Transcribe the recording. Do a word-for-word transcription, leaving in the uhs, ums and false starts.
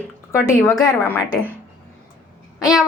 કઢી વઘારવા માટે. અહીંયા.